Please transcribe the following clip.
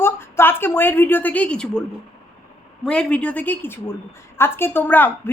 তো আজকে ময়ের ভিডিও থেকেই কিছু বলবো, ময়ের ভিডিও থেকেই কিছু বলবো। আজকে তোমরা।